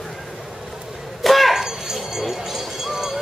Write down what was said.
Oops.